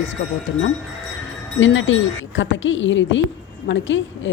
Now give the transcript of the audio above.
తీసుకోబోతున్నాం. నిన్నటి కథకి ఇది మనకి.